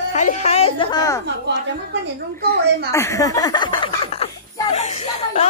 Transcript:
Haib li haib xwb ho.